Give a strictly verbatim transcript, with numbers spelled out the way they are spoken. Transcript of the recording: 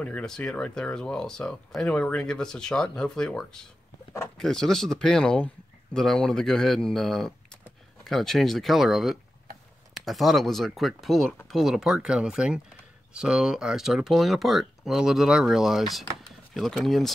And you're gonna see it right there as well. So anyway, we're gonna give this a shot and hopefully it works. Okay, so this is the panel that I wanted to go ahead and uh, kind of change the color of it. I thought it was a quick pull it, pull it apart kind of a thing. So I started pulling it apart. Well, little did I realize, if you look on the inside,